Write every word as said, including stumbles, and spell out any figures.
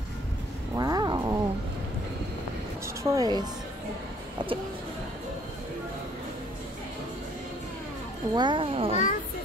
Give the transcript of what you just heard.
Wow. Choice. Wow.